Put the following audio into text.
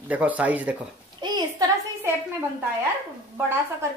देखो साइज देखो, ये इस तरह से ही शेप में बनता है यार, बड़ा सा करके।